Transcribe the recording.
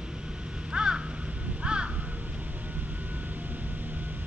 (no speech)